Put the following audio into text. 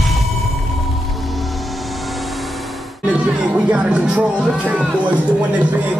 It big, we gotta control the cake boys doing it big.